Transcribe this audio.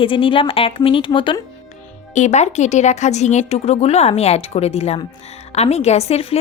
ভেজে নিলাম 1 মিনিট মতন। এবার কেটে রাখা ঝিঙের টুকরোগুলো আমি অ্যাড করে দিলাম। আমি গ্যাসের ফ্লেম